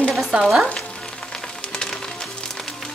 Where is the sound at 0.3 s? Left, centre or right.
Centre.